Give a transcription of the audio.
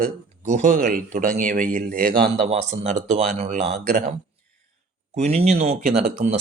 ഗുഹകൾ തുടങ്ങിയവയിൽ ഏകാന്തവാസം നടത്തുവാനുള്ള ആഗ്രഹം, കുനിഞ്ഞു നോക്കി നടക്കുന്ന.